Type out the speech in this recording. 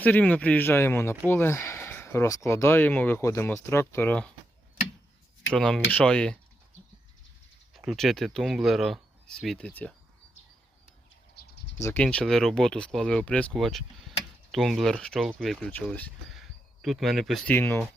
Все рівно приїжджаємо на поле, розкладаємо, виходимо з трактора. Що нам мішає включити тумблера, світиться. Закінчили роботу, склали оприскувач, тумблер, щолк, виключилось. Тут в мене постійно.